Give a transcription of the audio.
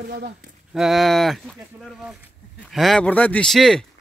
He, burada dişi.